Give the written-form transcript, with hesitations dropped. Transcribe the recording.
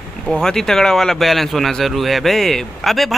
बहुत ही तगड़ा वाला बैलेंस होना जरूरी है बे। अबे भाई।